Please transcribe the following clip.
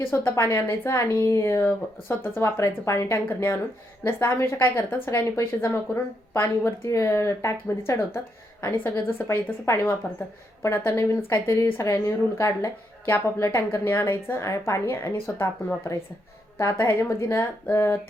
की स्वतः पाणी आणायचं आणि स्वतःचं वापरायचं पाणी टँकरने आणून. नसतं हमेशा काय करतात, सगळ्यांनी पैसे जमा करून पाणी वरती टाकीमध्ये चढवतात आणि सगळं जसं पाहिजे तसं पाणी वापरतात. पण आता नवीनच काहीतरी सगळ्यांनी रूल काढलाय की आपापल्या टँकरने आणायचं आणि पाणी आणि स्वतः आपण वापरायचं. तर आता ह्याच्यामध्ये ना.